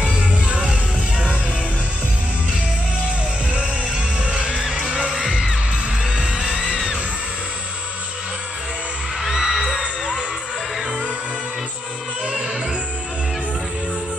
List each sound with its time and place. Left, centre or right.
0.7 s music: right
3.5 s music: right
5.2 s music: centre
6.3 s music: centre
9.3 s music: centre